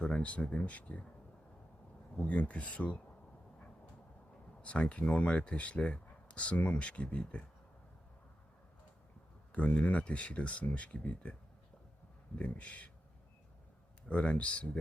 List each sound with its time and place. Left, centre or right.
0.0 s speech: left
2.1 s speech: left
4.6 s speech: centre
9.5 s speech: left
12.4 s speech: left
14.1 s speech: centre